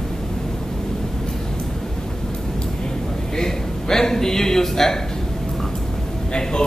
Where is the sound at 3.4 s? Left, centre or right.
Centre.